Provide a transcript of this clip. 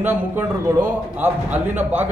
ಮುಖಂಡರುಗಳು ಅಲ್ಲಿನ ಭಾಗ.